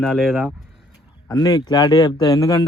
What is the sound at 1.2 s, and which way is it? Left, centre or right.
Speech, centre.